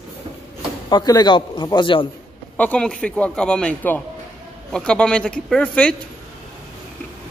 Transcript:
Ó que legal, rapaziada. Ó como que ficou o acabamento, ó. O acabamento aqui perfeito.